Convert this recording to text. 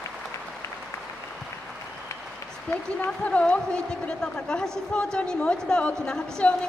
素敵なソロを吹いてくれた高橋総長にもう一度大きな拍手をお願